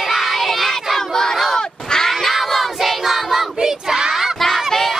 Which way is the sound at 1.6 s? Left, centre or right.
Left.